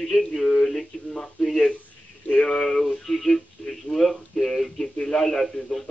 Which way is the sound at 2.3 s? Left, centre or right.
Centre.